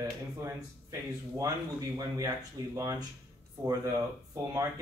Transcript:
Influans. Phase one will be when we actually launch for the full market.